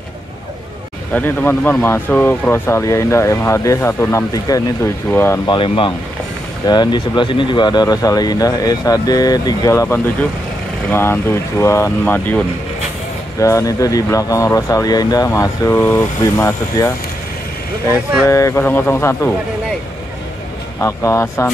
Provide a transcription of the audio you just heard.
Dan ini teman-teman masuk Rosalia Indah MHD 163, ini tujuan Palembang. Dan di sebelah sini juga ada Rosalia Indah SHD 387 dengan tujuan Madiun. Dan itu di belakang Rosalia Indah masuk Bima Setia SW 001 Akasan.